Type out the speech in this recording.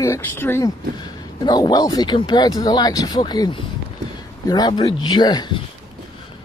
Extreme, you know, wealthy compared to the likes of fucking your average.